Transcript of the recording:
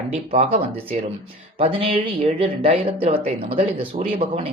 கண்டிப்பாக வந்து சேரும். 17/7/2025 முதல் இந்த சூரிய பகவான்.